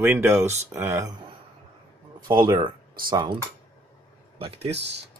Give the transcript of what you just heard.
Windows folder sound like this.